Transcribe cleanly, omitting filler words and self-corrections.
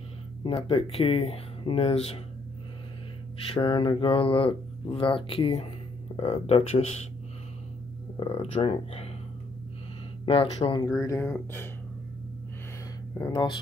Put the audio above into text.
Napitki Niz Chernogolovki, Duchess drink, natural ingredients, and also.